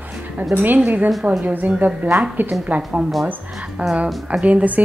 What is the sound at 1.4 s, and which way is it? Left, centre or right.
A woman's voice, right.